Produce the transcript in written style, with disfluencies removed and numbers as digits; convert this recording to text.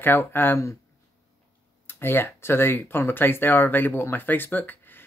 Out. Yeah, so the polymer clays, they are available on my Facebook.